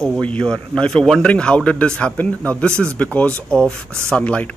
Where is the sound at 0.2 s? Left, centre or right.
Centre.